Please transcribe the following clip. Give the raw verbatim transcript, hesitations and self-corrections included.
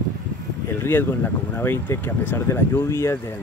El riesgo en la Comuna veinte, que a pesar de las lluvias, de la